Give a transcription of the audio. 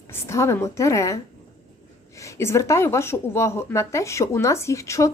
Ставимо тире. І звертаю вашу увагу на те, що у нас їх